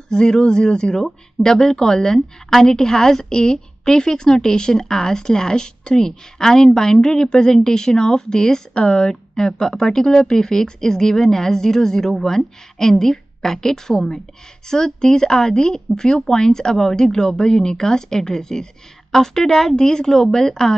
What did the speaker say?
000 double colon, and it has a prefix notation as /3, and in binary representation of this particular prefix is given as 001 in the packet format. So these are the few points about the global unicast addresses. After that, these global